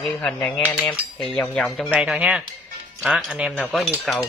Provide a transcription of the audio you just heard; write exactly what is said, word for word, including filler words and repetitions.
Như hình này nghe anh em, thì vòng vòng trong đây thôi ha. Đó, anh em nào có nhu cầu.